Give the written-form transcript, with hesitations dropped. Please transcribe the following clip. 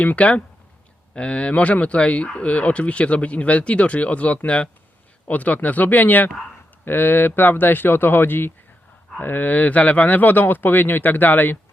Zimkę. Możemy tutaj oczywiście zrobić invertido, czyli odwrotne zrobienie, prawda, jeśli o to chodzi, zalewane wodą odpowiednio i tak dalej.